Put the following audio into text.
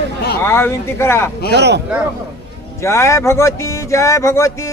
हा, विनती करा। करो। जय भगवती, जय भगवती।